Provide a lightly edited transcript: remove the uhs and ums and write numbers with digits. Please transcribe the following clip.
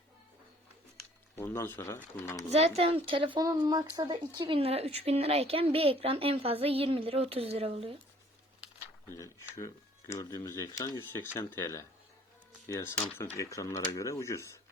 Ondan sonra kullanımız. Zaten telefonun maksadı 2000 lira, 3000 lirayken bir ekran en fazla 20 lira, 30 lira oluyor. Şu gördüğümüz ekran 180 TL. Diğer Samsung ekranlara göre ucuz.